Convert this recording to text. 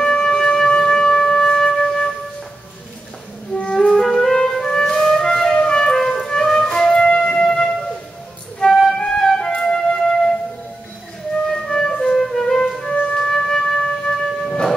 (no speech)